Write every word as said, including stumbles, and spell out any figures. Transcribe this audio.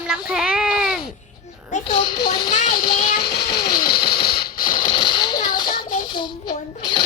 ำลังแค้น ไปสุ่มผลได้แล้วนี่ นี่เราต้องไปสุ่มผลทั้ง